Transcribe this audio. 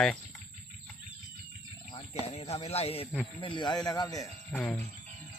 พรานแก่นี่ถ้าไม่ไล่นี่ไม่เหลือเลยนะครับเนี่ย อืม